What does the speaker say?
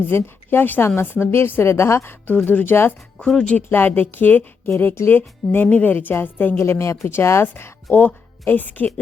Yaşlanmasını bir süre daha durduracağız. Kuru ciltlerdeki gerekli nemi vereceğiz. Dengeleme yapacağız. O eski